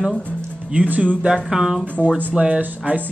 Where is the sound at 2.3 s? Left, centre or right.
Right.